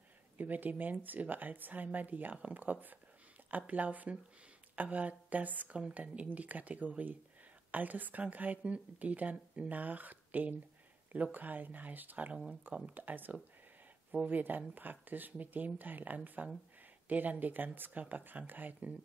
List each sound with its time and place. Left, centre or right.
0.4 s speech: right
5.8 s speech: right